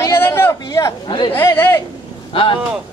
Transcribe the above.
100 දෙන්න. 100. ඒ ඒ. ආ.